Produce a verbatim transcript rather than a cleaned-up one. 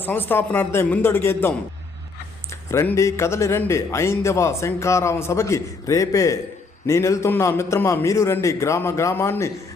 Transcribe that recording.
సంస్థాపనార్థం ముందడుగేద్దాం. రండి, కదలి రండి. ఐందవ శంఖారావం సభకి రేపే నేనెళ్తున్నా మిత్రమా, మీరు రండి. గ్రామ గ్రామాన్ని.